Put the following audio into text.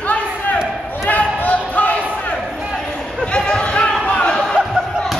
Tyson! Get Tyson! Get that one!